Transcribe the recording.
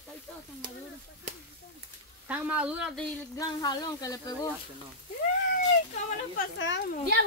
Tan maduras del gran jalón que le pegó. Ay, ¿cómo nos pasamos? Diego.